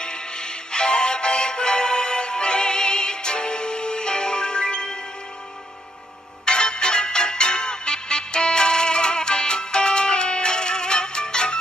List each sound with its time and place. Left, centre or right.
0.0 s music: left
6.4 s music: left